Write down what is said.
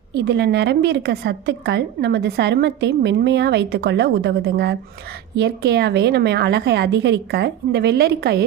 இதில் நிரம்பி இருக்க சத்துக்கள் நமது சருமத்தை மென்மையாக வைத்துக்கொள்ள உதவுதுங்க. இயற்கையாகவே நம்ம அழகை அதிகரிக்க இந்த வெள்ளரிக்காயை.